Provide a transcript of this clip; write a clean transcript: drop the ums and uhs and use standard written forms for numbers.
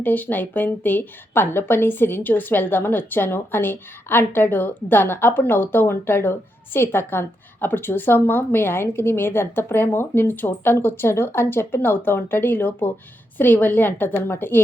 అయిపోయింది, పనిలో పని సిరిని చూసి వెళ్దామని వచ్చాను అని అంటాడు ధన. అప్పుడు నవ్వుతూ ఉంటాడు సీతాకాంత్. అప్పుడు చూసామ్మా మీ ఆయనకి నీ మీద ఎంత ప్రేమో, నిన్ను చూడటానికి వచ్చాడు అని చెప్పి నవ్వుతూ ఉంటాడు. ఈలోపు శ్రీవల్లి అంటదనమాట.